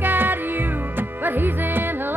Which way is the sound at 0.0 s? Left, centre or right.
Right.